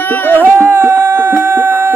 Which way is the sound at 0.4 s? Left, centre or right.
Right.